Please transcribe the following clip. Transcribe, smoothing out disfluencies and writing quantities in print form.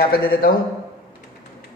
यहाँ पे दे देता हूँ।